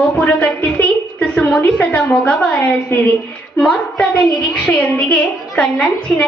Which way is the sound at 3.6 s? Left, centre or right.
Centre.